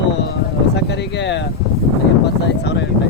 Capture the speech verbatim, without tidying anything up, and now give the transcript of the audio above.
ಹೊಸ ಕರಿಗೆ ಎಪ್ಪತ್ತೈದು ಸಾವಿರ ಹೇಳ್ತಾ.